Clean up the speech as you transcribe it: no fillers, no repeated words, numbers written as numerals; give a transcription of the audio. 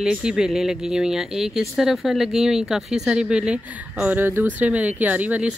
की बेलें लगी हुई हैं, एक इस तरफ लगी हुई काफ़ी सारी बेलें और दूसरे मेरे क्यारी वाली।